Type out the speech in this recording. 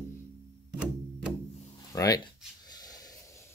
Right?